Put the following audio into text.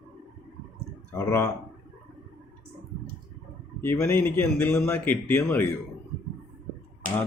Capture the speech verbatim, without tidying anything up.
ചാടറാ. ഇവനെ എനിക്ക് എന്തിൽ നിന്നാ കിട്ടിയെന്നറിയോ?